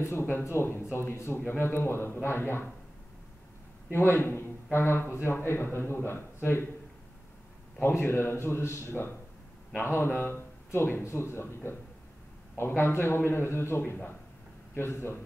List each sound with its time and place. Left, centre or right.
0.0 s speech: left
3.9 s speech: left
8.0 s speech: left